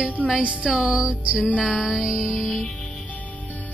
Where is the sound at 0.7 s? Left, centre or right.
Right.